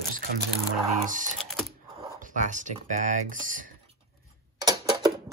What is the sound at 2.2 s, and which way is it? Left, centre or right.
Speech, right.